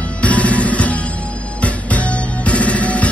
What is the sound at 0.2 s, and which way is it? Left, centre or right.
Music, left.